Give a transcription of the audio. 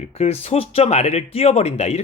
그 소수점 아래를 띄어버린다.